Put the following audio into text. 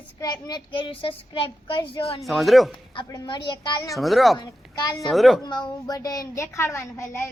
Subscribe નથી કર્યું, subscribe કરજો અને સમજ રહ્યો? આપણે મળીએ કાલના સમજ રહ્યો આપ? કાલના સમજ રહ્યો? બ્લોગમાં હું બધાને દેખાડવાનું હોય લાઈવ.